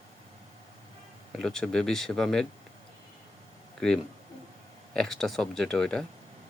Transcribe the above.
এটা হচ্ছে baby Sebamed cream extra soft যেটা ওইটা।